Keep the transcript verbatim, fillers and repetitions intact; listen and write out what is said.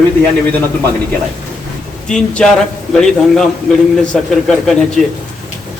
या निवेदनातून मागणी केला आहे. तीन चार गळीत हंगाम गडहिंग्लज साखर कारखान्याचे.